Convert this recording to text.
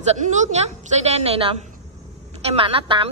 Dẫn nước nhá, dây đen này là em bán là 8.